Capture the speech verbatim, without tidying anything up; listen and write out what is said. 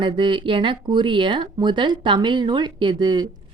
எனக் கூறிய முதல் தமிழ் நூல் எது?